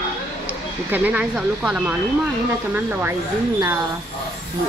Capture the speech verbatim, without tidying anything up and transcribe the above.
وكمان عايزه أقول لكم على معلومة هنا كمان، لو عايزين.